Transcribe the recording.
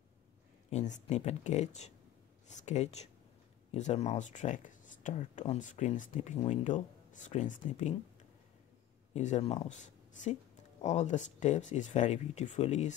In snip and sketch, user mouse drag, start on screen snipping window, screen snipping, user mouse. See, all the steps is very beautifully.